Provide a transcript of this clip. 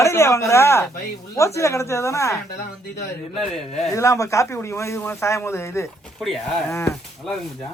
கடையில வாங்குற ஓசியில கிடைச்சது தானே? என்னது இது? இதெல்லாம் இப்ப காப்பி குடிக்கும், இது சாயும் போது இது. அப்படியா? நல்லா இருக்கு மச்சான்.